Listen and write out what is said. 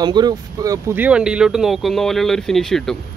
നമുക്കൊരു പുതിയ വണ്ടിയിലോട്ട് നോക്കുന്ന പോലെയുള്ള ഒരു ഫിനിഷ് കിട്ടും.